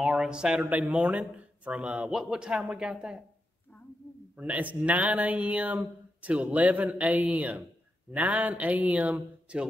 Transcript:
Tomorrow, Saturday morning, from what time we got that? It's 9 a.m. to 11 a.m. 9 a.m. to